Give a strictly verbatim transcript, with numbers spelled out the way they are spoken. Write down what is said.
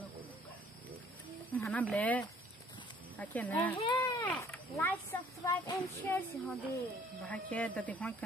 Hana ble. Hakhe na. Like, subscribe and share si hodi. Bahake dati hoi.